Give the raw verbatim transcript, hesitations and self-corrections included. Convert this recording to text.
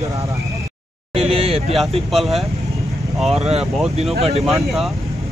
के लिए ऐतिहासिक पल है और बहुत दिनों का डिमांड था।